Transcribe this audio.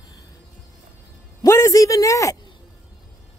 What is even that?